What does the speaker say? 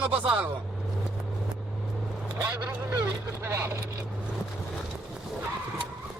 Базару. Вас зрозуміло, їдьте словами.